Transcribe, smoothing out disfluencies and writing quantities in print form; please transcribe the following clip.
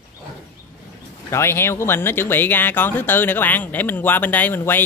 Rồi heo của mình nó chuẩn bị ra con thứ tư nè các bạn. Để mình qua bên đây mình quay.